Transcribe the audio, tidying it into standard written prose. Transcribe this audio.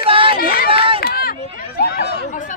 Vejen, hele vejen!